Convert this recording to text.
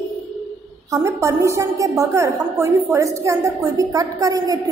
हमें परमिशन के बगैर हम कोई भी फॉरेस्ट के अंदर कोई भी कट करेंगे।